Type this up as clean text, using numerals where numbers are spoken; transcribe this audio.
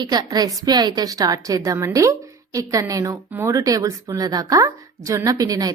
ఇక రెసిపీ అయితే స్టార్ట్ చేద్దామండి. ఇక్కడ నేను 3 టేబుల్ స్పూన్ల దాకా జొన్న పిండిని.